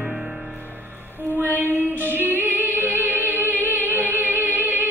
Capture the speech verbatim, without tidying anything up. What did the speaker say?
When Jesus.